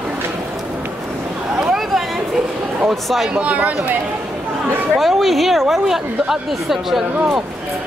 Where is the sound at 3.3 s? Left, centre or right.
Right.